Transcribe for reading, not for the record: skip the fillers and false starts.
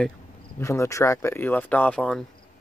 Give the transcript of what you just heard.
From the track that you left off on.